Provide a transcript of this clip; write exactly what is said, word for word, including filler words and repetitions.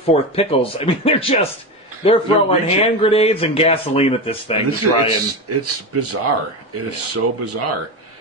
Forth pickles. I mean, they're just they're throwing They're hand grenades and gasoline at this thing to try and. It's, it's bizarre. It is so bizarre.